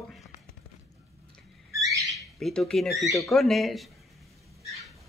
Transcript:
Pituquines, pitucones.